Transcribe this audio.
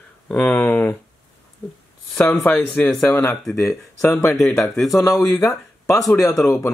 757 ಆಗ್ತಿದೆ, 7.8 ಆಗ್ತಿದೆ. ಸೊ ನಾವು ಈಗ ಪಾಸ್ವರ್ಡ್ ಯಾವ ಥರ ಓಪನ್.